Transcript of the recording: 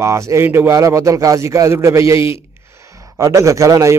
Ee indhawaalaba dalkaasi ka adurdhabayey. Dhanka kalena.